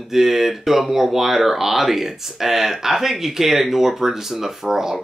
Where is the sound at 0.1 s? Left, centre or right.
Centre.